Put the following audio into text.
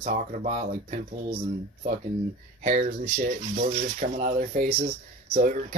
Talking about, like pimples and fucking hairs and shit, and boogers coming out of their faces. So it